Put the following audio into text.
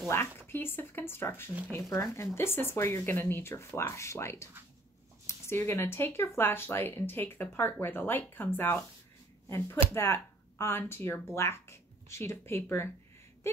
Black piece of construction paper, and this is where you're going to need your flashlight. So you're going to take your flashlight and take the part where the light comes out and put that onto your black sheet of paper. Then